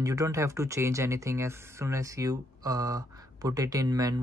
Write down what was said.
You don't have to change anything. As soon as you put it in manual.